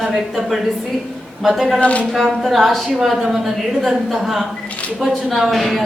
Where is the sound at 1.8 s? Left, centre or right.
Left.